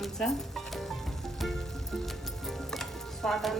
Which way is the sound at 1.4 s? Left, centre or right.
Centre.